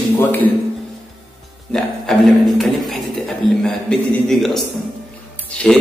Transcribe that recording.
جواك لا، قبل ما نتكلم في حتة، قبل ما البنت دي تيجي أصلا، شايف.